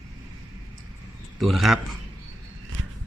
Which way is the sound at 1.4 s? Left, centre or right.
Centre.